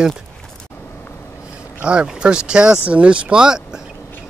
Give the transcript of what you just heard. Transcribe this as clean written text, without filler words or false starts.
All right, first cast at a new spot.